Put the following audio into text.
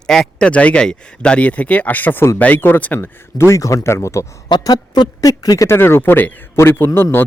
একটা জায়গায় দাঁড়িয়ে থেকে আশরাফুল ব্যয় করেছেন 2 ঘন্টার মতো। অর্থাৎ প্রত্যেক ক্রিকেটারের উপরে পরিপূর্ণ।